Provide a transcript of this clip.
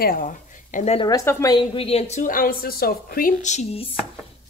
And then the rest of my ingredient, 2 ounces of cream cheese.